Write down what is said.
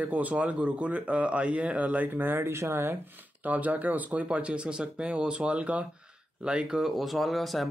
एक ओसवाल गुरुकुल आई है, लाइक नया एडिशन आया है, तो आप जाकर उसको ही परचेज कर सकते हैं। ओसवाल का लाइक ओसवाल का।